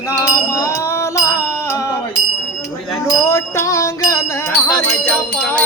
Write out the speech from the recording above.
नामाला लोटांगण हरीच्या.